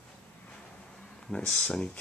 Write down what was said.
Nice sunny.